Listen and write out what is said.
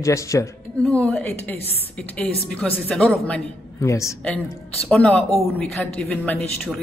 Gesture. No, it is. It is, because it's a lot of money. Yes. And on our own, we can't even manage to